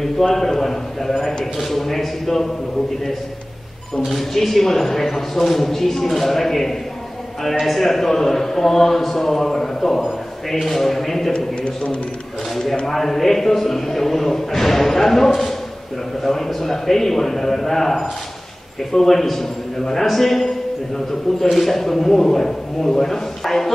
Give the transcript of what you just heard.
Virtual, pero bueno, la verdad que fue todo un éxito, los útiles son muchísimos, las rejas son muchísimas, la verdad que agradecer a todos los sponsors, bueno, a todas las peñas obviamente, porque ellos son la idea madre de esto, solamente uno está colaborando, pero los protagonistas son las peñas y bueno, la verdad que fue buenísimo. El balance, desde nuestro punto de vista, fue muy bueno, muy bueno.